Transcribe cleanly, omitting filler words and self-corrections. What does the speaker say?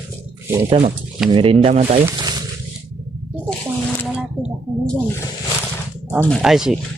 Ito, magmerienda man tayo. Ito kung lalaki ba kaibigan. Ay, si.